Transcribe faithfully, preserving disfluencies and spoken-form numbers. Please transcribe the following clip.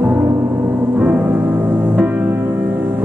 (no speech)